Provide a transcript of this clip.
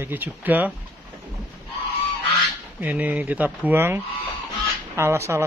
Juga. Ini kita buang alas-alas.